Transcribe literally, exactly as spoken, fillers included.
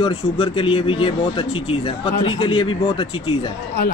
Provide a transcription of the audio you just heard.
और शुगर के लिए भी ये बहुत अच्छी चीज़ है, पथरी के लिए भी बहुत अच्छी चीज़ है।